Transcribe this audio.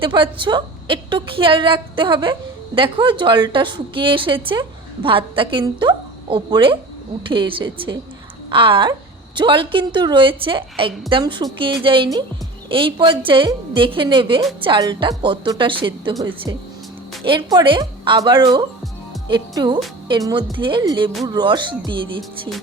দেখতে পাচ্ছ, একটু খেয়াল রাখতে হবে। দেখো জলটা শুকিয়ে এসেছে, ভাতটা কিন্তু ওপরে উঠে এসেছে, আর জল কিন্তু রয়েছে, একদম শুকিয়ে যায়নি। এই পর্যায়ে দেখে নেবে চালটা কতটা সেদ্ধ হয়েছে। এরপরে আবারও একটু এর মধ্যে লেবুর রস দিয়ে দিচ্ছি।